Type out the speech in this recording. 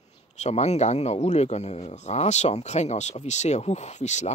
Så mange gange, når ulykkerne raser omkring os, og vi ser, vi slap.